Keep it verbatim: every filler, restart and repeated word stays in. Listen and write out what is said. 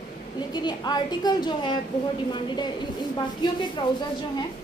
लेकिन ये आर्टिकल जो है बहुत डिमांडेड है। इन इन बाकियों के ट्राउज़र जो हैं।